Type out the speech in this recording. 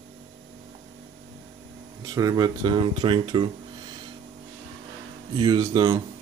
Sorry, but I'm trying to use the